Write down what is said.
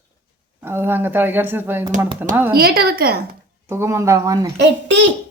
ಅದು ಹಂಗೆ ತಳಗಾಡ್ಸಿ ಇದು ಮಾಡ್ತಾನ ಅದು. ಏಟ್ ಅದಕ್ಕ? ತಗೊಂಬಂದ ಮೊನ್ನೆ. 80.